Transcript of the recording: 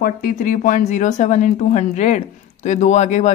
43.07 into 100, तो ये दो आगे।